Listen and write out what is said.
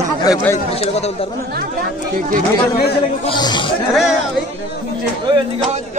কথা বলতে পারবো না।